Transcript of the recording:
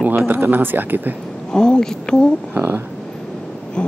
Wah, terkenal si Aki teh. Oh gitu. Heeh.